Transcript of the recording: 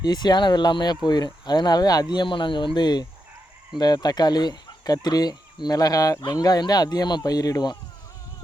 ஈஸியான வெள்ளாமையாக போயிடும். அதனால தான் அதிகமாக நாங்கள் வந்து இந்த தக்காளி, கத்திரி, மிளகாய், வெங்காயம் தான் அதிகமாக பயிரிடுவோம்.